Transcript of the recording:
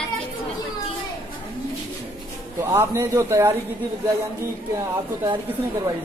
6 में पढ़ती हूँ। तो आपने जो तैयारी की थी विद्याज्ञान की, आपको तैयारी किसने करवाई?